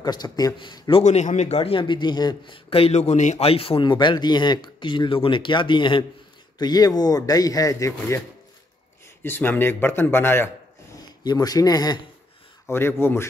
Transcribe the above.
कर सकते हैं। लोगों ने हमें गाड़ियां भी दी हैं, कई लोगों ने आईफोन मोबाइल दिए हैं, किन लोगों ने क्या दिए हैं। तो ये वो डाई है, देखो ये इसमें हमने एक बर्तन बनाया, ये मशीनें हैं और एक वो मशीन।